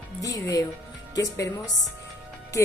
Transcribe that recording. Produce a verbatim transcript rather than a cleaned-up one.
Video, que esperemos que